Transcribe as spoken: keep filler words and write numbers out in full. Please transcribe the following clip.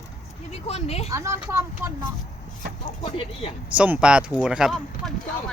อย่ามีคนดิ เอานอนซ้อมคนเนาะ คนเห็นอีหยัง ส้มปลาทูนะครับ ซ้อมคนจะเอา